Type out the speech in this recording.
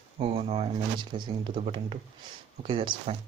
Oh no, I am initializing into the button 2. Okay, that's fine.